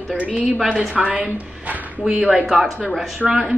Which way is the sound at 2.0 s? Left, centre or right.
Centre.